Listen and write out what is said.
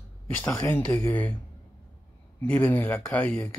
Esta gente que viven en la calle,